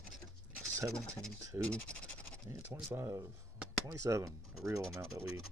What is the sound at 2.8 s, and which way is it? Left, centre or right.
Speech, right.